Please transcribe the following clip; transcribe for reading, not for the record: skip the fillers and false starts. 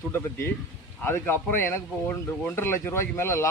சூட்டை பற்றி. அதுக்கப்புறம் எனக்கு இப்போ 1.5 லட்ச ரூபாய்க்கு மேலே.